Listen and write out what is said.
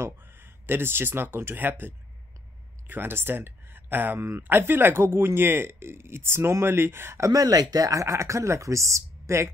That is just not going to happen. You understand? I feel like okunye, it's normally a man like that. I kind of like respect.